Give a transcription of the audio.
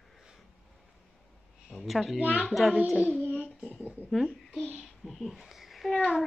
ছাড়, যা দিচ্ছে। হুম।